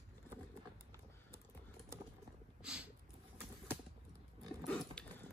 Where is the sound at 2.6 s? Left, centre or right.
Centre.